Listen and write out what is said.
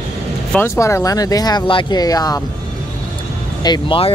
Fun Spot Atlanta, they have like a Mario.